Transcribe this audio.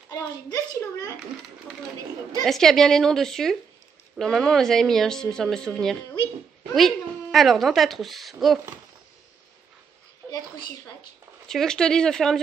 Alors j'ai deux stylos bleus. Donc on va mettre les deux. Est-ce qu'il y a bien les noms dessus? Normalement, on les avait mis, hein, si me semble me souvenir. Oui. Oui. Alors, dans ta trousse. Go. La trousse Eastpak. Tu veux que je te lise au fur et à mesure?